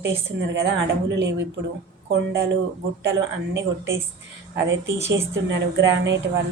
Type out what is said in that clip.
కొట్టేస్తున్నారు కదా, అడవులు లేవు ఇప్పుడు. కొండలు గుట్టలు అన్నీ అదే తీసేస్తున్నారు గ్రానైట్ వాళ్ళు.